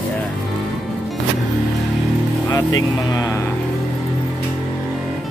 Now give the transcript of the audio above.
Yan. Ating mga